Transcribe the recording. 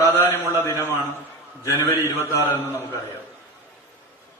പ്രാധാന്യമുള്ള ദിനമാണ് ജനുവരി 26 എന്ന് നമുക്കറിയാം.